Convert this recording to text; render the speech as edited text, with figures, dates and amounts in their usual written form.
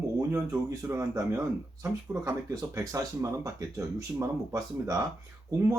5년 조기 수령한다면 30% 감액돼서 140만 원 받겠죠. 60만 원 못 받습니다. 공무원.